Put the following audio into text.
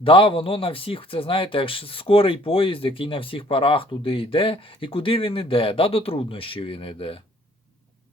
Да, воно на всіх, це, знаєте, як скорий поїзд, який на всіх парах туди йде, і куди він іде? Да, до труднощів він іде.